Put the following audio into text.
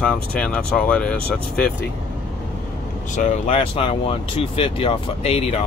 Times 10, that's all that is. That's 50. So last night I won $250 off of $80.